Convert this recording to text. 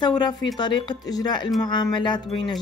ثورة في طريقة إجراء المعاملات بين.